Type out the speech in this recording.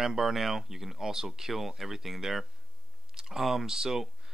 Bar now. You can also kill everything there. So.